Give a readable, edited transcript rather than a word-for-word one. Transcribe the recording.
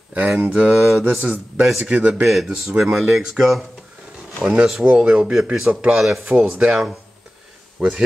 And this is basically the bed. This is where my legs go. On this wall there will be a piece of ply that falls down with